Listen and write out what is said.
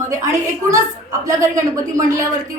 आणि एकूणच आपल्या घरी गणपती म्हणल्यावरती.